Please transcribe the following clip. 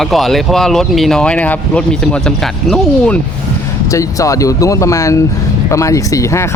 มาก่อนเลยเพราะว่ารถมีน้อยนะครับ รถมีจำนวนจำกัดนู่น จะจอดอยู่นู่นประมาณอีก4-5